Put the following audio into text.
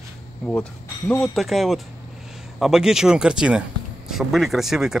Вот. Ну вот такая вот. Обогечиваем картины, чтобы были красивые картины.